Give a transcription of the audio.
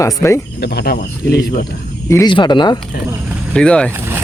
মাছ ভাই? এটা ভাটা মাছ, ইলিশ ভাটা। ইলিশ ভাটা না? হৃদয়।